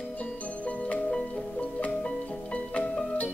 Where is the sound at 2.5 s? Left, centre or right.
Left.